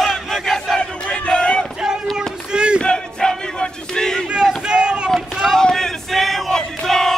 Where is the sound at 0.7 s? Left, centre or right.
Left.